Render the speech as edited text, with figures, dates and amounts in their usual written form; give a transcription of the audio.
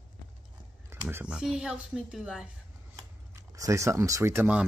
Tell me something about She helps me through life. Say something sweet to Mom.